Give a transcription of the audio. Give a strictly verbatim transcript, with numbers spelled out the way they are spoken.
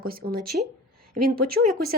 Якось уночі він почув, як уся.